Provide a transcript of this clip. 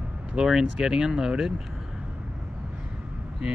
DeLorean's getting unloaded.